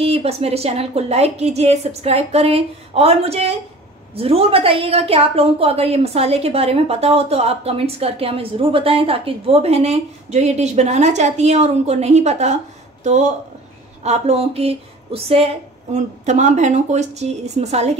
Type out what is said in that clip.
बस मेरे चैनल को लाइक कीजिए, सब्सक्राइब करें और मुझे ज़रूर बताइएगा कि आप लोगों को अगर ये मसाले के बारे में पता हो तो आप कमेंट्स करके हमें ज़रूर बताएं, ताकि वो बहनें जो ये डिश बनाना चाहती हैं और उनको नहीं पता तो आप लोगों की उससे उन तमाम बहनों को इस मसाले।